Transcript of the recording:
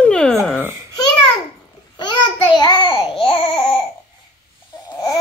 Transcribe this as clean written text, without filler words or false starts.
ね。ひなたや。